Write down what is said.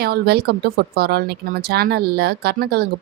All welcome to food for all. இன்றைக்கி நம்ம சேனலில் கருணக்கிழங்கு.